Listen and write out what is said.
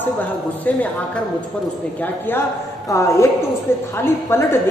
से वह गुस्से में आकर मुझ पर उसने क्या किया, एक तो उसने थाली पलट दी।